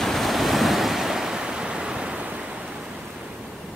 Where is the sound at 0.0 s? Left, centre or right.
Centre; by 2.4 s right.